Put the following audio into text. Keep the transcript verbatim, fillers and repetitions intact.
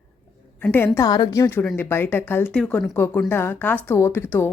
అంటే ఎంత ఆరోగ్యం చూడండి, బయట కల్తీ కొనుక్కోకుండా కాస్త ఓపికతో.